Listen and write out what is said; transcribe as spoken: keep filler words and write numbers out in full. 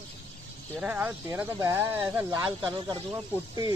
तेरा तेरा तो भैया ऐसा लाल कलर कर दूंगा पुट्टी।